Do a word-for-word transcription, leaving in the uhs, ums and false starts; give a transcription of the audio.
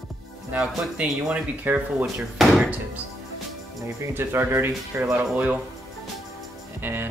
Now, a quick thing, you wanna be careful with your fingertips. You know, your fingertips are dirty, carry a lot of oil, and